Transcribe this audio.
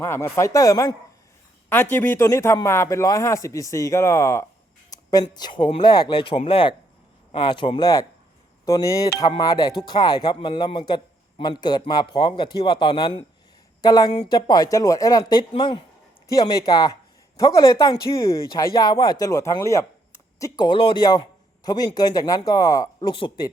เหมือน fighter มั้ง RGB ตัวนี้ทำมาเป็น 150 cc ก็เป็นโฉมแรกเลยโฉมแรก โฉมแรก ตัวนี้ทำมาแดกทุกค่ายครับ มันแล้วมันก็มันเกิดมาพร้อมกับที่ว่าตอนนั้น กำลังจะปล่อยจรวดแอตแลนติสมั้งที่อเมริกา เขาก็เลยตั้งชื่อฉายาว่าจรวดทางเรียบ จิกโกโลเดียว ถ้าวิ่งเกินจากนั้นก็ลูกสูบติด